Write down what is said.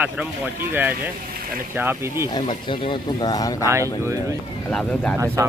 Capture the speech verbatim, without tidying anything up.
આશ્રમ પહોંચી ગયા છે અને ચા પીધી. મચ્છર તો તું હા, એ જોયું. આ.